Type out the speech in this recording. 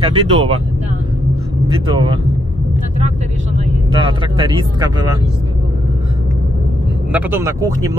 Бідова. Да. Бідова. На тракторе ж она ездила. Да, трактористка была. Трактористка была. Да потом на кухне.